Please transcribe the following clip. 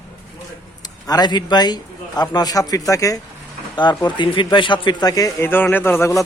2.5 feet by আপনার 7 fit থাকে, তারপর 3 feet by 7 fit থাকে। এই ধরনের দরজাগুলো।